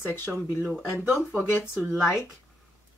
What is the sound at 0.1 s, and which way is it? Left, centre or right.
Speech, left.